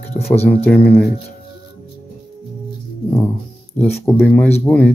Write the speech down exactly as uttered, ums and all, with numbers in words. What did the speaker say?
Que tô fazendo o Terminator. Ó, já ficou bem mais bonito.